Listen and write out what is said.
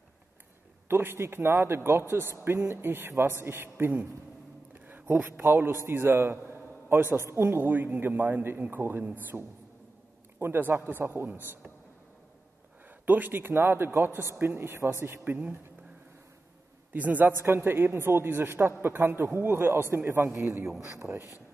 Durch die Gnade Gottes bin ich, was ich bin, ruft Paulus dieser äußerst unruhigen Gemeinde in Korinth zu. Und er sagt es auch uns. Durch die Gnade Gottes bin ich, was ich bin. Diesen Satz könnte ebenso diese stadtbekannte Hure aus dem Evangelium sprechen.